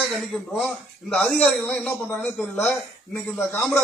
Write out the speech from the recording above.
கண்டிக்கின்றோம். இந்த அதிகாரிகள் என்ன பண்றாங்கன்னு தெரியல. இன்னைக்கு இந்த காமராஜ்.